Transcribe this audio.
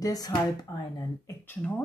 Deshalb einen Action Haul.